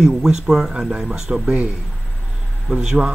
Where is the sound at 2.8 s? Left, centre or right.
Centre.